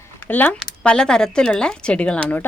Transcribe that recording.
എല്ലാം പലതരത്തിലുള്ള ചെടികളാണ് കേട്ടോ.